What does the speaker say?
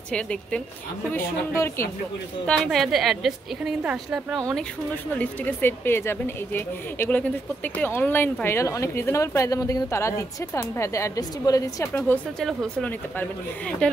দেখতে খুবই সুন্দর কিন্তু। তো আমি ভাইয়াদের অ্যাড্রেস, এখানে কিন্তু আসলে আপনারা অনেক সুন্দর সুন্দর লিপস্টিকের সেট পেয়ে যাবেন। এই যে এগুলো কিন্তু প্রত্যেকটাই অনলাইন ভাইরাল, অনেক রিজনেবল প্রাইসের মধ্যে কিন্তু তারা দিচ্ছে। তো আমি ভাইয়াদের অ্যাড্রেসটি বলে দিচ্ছি, আপনারা হোলসেল চাইলে হোলসেলও নিতে পারবেন। এটা।